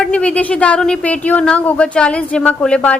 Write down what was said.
વિદેશી દારૂની પેટીઓ નંગ 39, જેમાં કુલે 12.